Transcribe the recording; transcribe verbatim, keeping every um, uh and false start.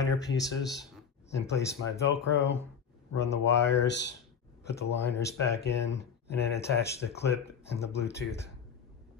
Liner pieces and place my Velcro, run the wires, put the liners back in, and then attach the clip and the Bluetooth.